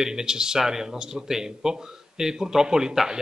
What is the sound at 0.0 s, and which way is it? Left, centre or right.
Speech, centre.